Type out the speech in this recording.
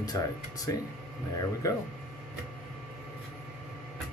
Tight. See? There we go.